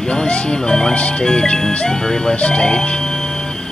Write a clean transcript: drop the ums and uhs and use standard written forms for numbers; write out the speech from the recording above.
You only see him in one stage, and it's the very last stage.